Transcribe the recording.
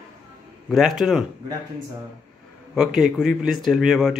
Good afternoon. Good afternoon, sir. Okay, could you please tell me about